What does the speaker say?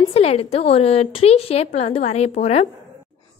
Pencil எடுத்து ஒரு tree ஷேப்பில் வந்து வரைய போகிறேன்.